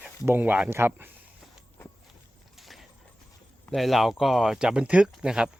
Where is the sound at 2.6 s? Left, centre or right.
Centre.